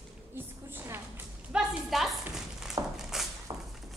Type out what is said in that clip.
И скучна. Was ist das?